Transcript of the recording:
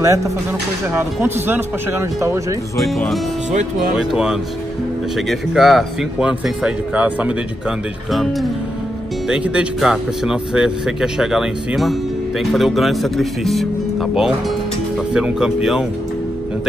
Atleta fazendo coisa errada. Quantos anos para chegar onde está hoje aí? 18 anos. 18 anos. 8 anos. Eu cheguei a ficar 5 anos sem sair de casa, só me dedicando, dedicando. Tem que dedicar, porque senão você quer chegar lá em cima, tem que fazer o grande sacrifício, tá bom? Pra ser um campeão, não tem.